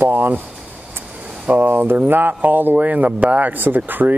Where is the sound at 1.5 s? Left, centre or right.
Right.